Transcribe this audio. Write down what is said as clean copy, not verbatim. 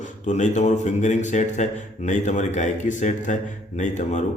તો નહીં તમારું ફિંગરિંગ સેટ થાય, નહીં તમારી ગાયકી સેટ થાય, નહીં તમારું.